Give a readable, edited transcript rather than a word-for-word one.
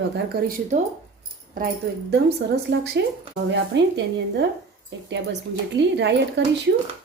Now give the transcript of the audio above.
વઘાર કરીશું તો રાયતો એકદમ સરસ લાગશે. હવે આપણે તેની અંદર 1 ટેબલ સ્પૂન જેટલી રાઈ એડ કરીશું.